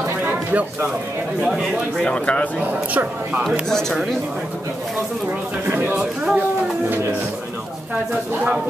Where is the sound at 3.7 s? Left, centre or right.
Centre.